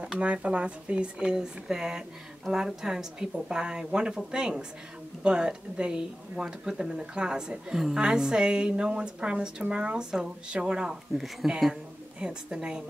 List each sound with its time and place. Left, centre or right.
0.2 s speech: right
11.4 s a woman's voice: centre
12.2 s speech: centre